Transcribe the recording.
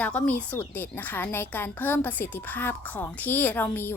เราก็มีสูตรเด็ดนะคะ ในการเพิ่มประสิทธิภาพของที่เรามีอยู่